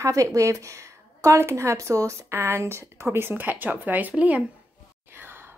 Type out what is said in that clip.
Have it with garlic and herb sauce and probably some ketchup for those for Liam.